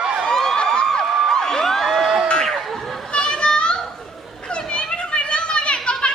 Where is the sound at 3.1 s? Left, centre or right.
Left.